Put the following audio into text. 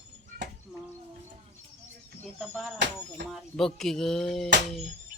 मग ते तर 12 हो ग मारी. बघ की ग.